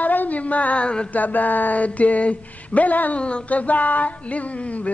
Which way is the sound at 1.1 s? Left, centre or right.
Left.